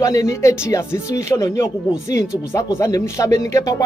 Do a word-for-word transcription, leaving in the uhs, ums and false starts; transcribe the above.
Ethi yazisa uyihlo nonyoko ukuze izinsuku zakho zanemhlabeni, kepha.